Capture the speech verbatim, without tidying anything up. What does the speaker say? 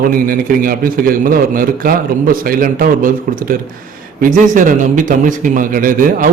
நீங்கள் நினைக்கிறீங்க அப்படின்னு சொல்லி கேட்கும்போது அவர் நறுக்கா ரொம்ப சைலண்ட்டாக ஒரு பதில் கொடுத்துட்டாரு. விஜய் சாரை நம்பி தமிழ் சினிமா கிடையாது.